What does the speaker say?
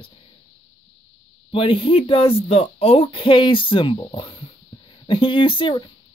But he does the OK symbol. You see,